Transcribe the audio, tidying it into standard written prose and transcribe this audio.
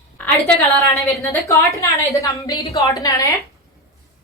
അടുത്ത കളറാണ് വരുന്നത്. കോട്ടൺ ആണ് ഇത്, കംപ്ലീറ്റ് കോട്ടൺ ആണ്.